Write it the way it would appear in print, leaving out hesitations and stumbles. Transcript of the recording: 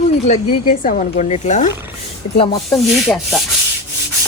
ఇట్లా గీకేసామనుకోండి, ఇట్లా ఇట్లా మొత్తం గీకేస్తా.